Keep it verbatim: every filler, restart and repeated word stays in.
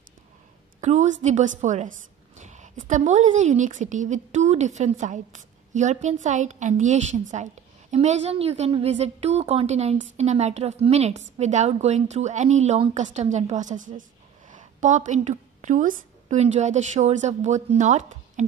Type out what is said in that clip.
Cruise the Bosphorus. Istanbul is a unique city with two different sides, European side and the Asian side. Imagine you can visit two continents in a matter of minutes without going through any long customs and processes. Pop into cruise to enjoy the shores of both North and